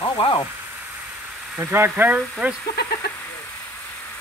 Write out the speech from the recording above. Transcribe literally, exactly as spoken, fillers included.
Oh, wow. Want to try a pair, Chris?